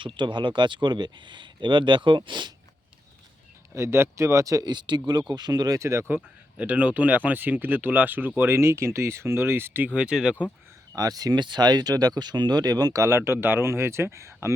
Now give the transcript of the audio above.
ওষুধটা ভালো কাজ করবে। এবার দেখো, এই দেখতে পাচ্ছ স্টিকগুলো খুব সুন্দর হয়েছে। দেখো এটা নতুন, এখন সিম কিন্তু তোলা শুরু করেনি, কিন্তু এই সুন্দর স্টিক হয়েছে দেখো। আর সিমের সাইজটা দেখো সুন্দর এবং কালারটা দারুণ হয়েছে। আমি।